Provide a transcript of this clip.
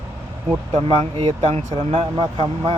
Uttamaṃ etaṃ saraṇamāgamma